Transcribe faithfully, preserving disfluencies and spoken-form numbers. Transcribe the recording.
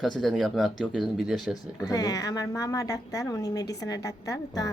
কাছে জানি আপনার আত্মীয় কে যেন বিদেশে আছে, কোথায়? হ্যাঁ, আমার মামা ডাক্তার, উনি মেডিসিনের ডাক্তার। তো।